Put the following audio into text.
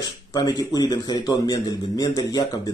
Памяти Ури бен Харитон, Мендель бен Мендель, Яков бен